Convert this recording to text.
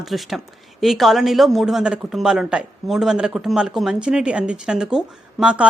అదృష్టం. ఈ కాలనీలో 300 కుటుంబాలుంటాయి. 300 కుటుంబాలకు మంచినీటి అందించినందుకు మా